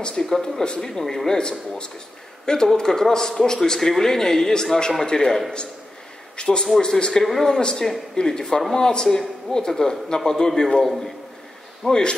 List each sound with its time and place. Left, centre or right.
0.0 s a man's voice: centre
11.9 s a man's voice: left